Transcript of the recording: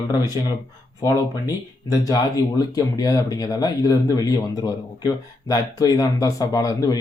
சொல்கிற விஷயங்களை ஃபாலோ பண்ணி இந்த ஜாதியை ஒழிக்க முடியாது அப்படிங்கிறதால இதிலிருந்து வெளியே வந்துடுவார். ஓகேவா? இந்த அத்வைதானந்தா சபாலேருந்து வெளியே.